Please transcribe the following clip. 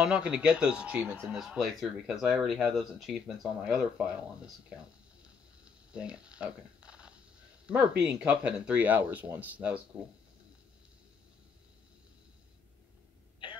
I'm not going to get those achievements in this playthrough because I already have those achievements on my other file on this account. Dang it. Okay. I remember beating Cuphead in 3 hours once. That was cool.